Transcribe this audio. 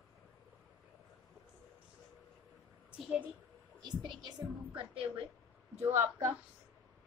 ठीक है जी। इस तरीके से मूव करते हुए जो आपका।